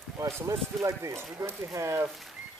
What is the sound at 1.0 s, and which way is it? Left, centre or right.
Speech, right.